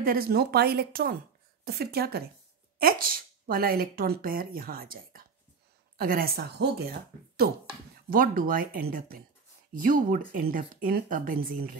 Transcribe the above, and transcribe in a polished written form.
There is no pi electron, तो फिर क्या करें? H वाला इलेक्ट्रॉन पेयर यहां आ जाएगा। अगर ऐसा हो गया तो what do I end up in? You would end up in a benzene ring.